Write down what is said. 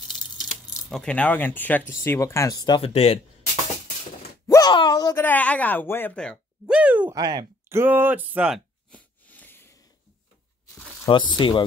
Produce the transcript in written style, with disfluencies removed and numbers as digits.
Okay, now we're going to check to see what kind of stuff it did. Whoa, look at that. I got way up there. Woo! I am good, son. Let's see what